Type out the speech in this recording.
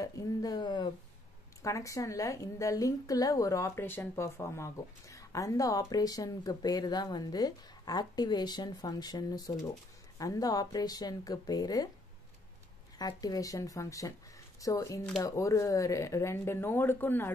இந்த கனெக்ஷனில், இந்த லிங்க்கில் ஒரு ஆப்ரேஷன் பெர்ஃபார்ம் ஆகும். அந்த ஆப்ரேஷனுக்கு பேர் தான் வந்து ஆக்டிவேஷன் ஃபங்க்ஷன்னு சொல்லுவோம். அந்த ஆப்ரேஷனுக்கு பேர் activation function. So இந்த ஒரு ரெண்டு நோடுக்கும்.